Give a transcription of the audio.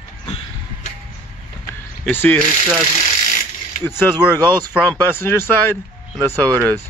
You see, it says where it goes, front passenger side, and that's how it is.